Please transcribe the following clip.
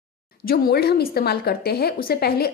जो मोल्ड हम इस्तेमाल करते हैं उसे पहले